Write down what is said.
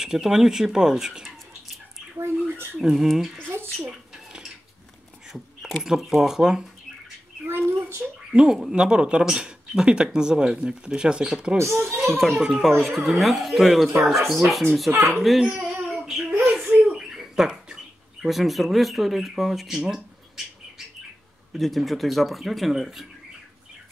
Это вонючие палочки. Вонючие? Угу. Зачем? Чтоб вкусно пахло. Вонючие? Ну, наоборот, аромат. Ну, и так называют некоторые. Сейчас я их открою. Вот так вот палочки дымят. Стоили палочки 80 рублей. Так, 80 рублей стоили эти палочки. Но детям что-то их запах не очень нравится.